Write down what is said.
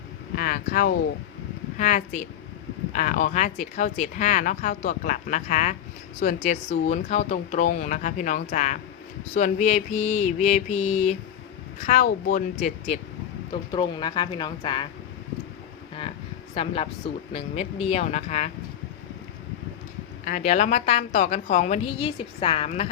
เข้า 57ออก 57 เข้า 75 เนาะเข้าตัวกลับนะคะ ส่วน 70 เข้าตรงๆนะคะ พี่น้องจ๋าส่วน VIP VIP เข้าบน 77 ตรงๆนะคะ พี่น้องจ๋า สำหรับสูตร 1 เม็ดเดียวนะคะ เดี๋ยวเรามาตามต่อกันของวันที่ 23 นะคะ